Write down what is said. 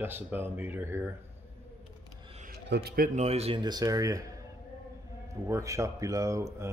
Decibel meter here. So it's a bit noisy in this area. The workshop below.